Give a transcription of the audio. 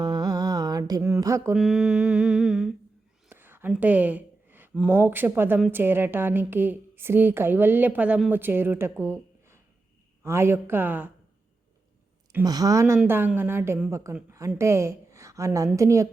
డింభకున్. అంటే మోక్షపదం చేరటానికి, శ్రీ కైవల్య పదము చేరుటకు ఆ యొక్క మహానందాంగన డింబకన్ అంటే ఆ నందుని యొక్క.